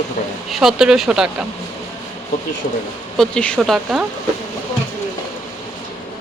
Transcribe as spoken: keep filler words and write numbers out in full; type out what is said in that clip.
সতেরোশো টাকা। পঁচিশশো টাকা। পঁচিশশো টাকা।